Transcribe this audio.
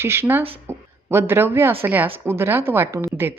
शिश्नास व द्रव्य असल्यास उदरात वाटून देते.